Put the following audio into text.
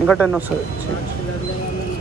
ఇంకా 10 వస్తుంది.